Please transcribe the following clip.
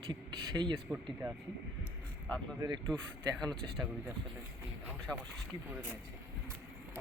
ঠিক সেই স্পটটিতে আছি। আপনাদের একটু দেখানোর চেষ্টা করি যে আসলে এই ধ্বংসাবশেষ কী পড়ে রয়েছে।